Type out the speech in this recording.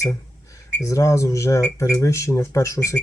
Зразу вже перевищення в першу секунду.